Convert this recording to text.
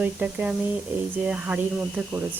এটাকে আমি এই যে হাঁড়ির মধ্যে করেছি।